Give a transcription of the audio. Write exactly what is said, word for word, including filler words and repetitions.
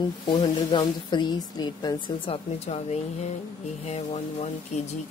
Four hundred gram free slate pencil साथ में जा रही हैं। ये है वन वन के जी।